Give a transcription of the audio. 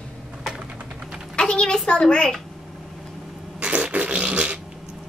I think you misspelled a word.